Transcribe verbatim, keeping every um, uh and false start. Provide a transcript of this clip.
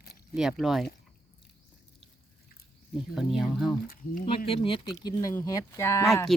เรียบร้อย นี่ข้าวเหนียวเฮา มาเก็บเห็ดก็กินหนึ่งเห็ดจ้า มากิน